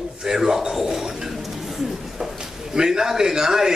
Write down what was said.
Kuvelwa khona. Mina ke ngaye.